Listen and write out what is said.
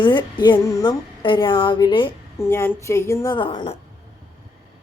ഇത് എന്നും രാവിലെ ഞാൻ ചെയ്യുന്നതാണ്.